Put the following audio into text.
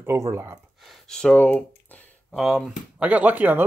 Overlap. So I got lucky on those.